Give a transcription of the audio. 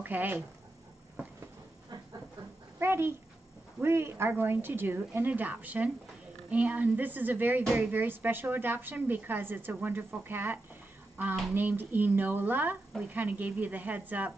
Okay. Ready. We are going to do an adoption, and this is a very, very, very special adoption because it's a wonderful cat named Enola. We kind of gave you the heads up.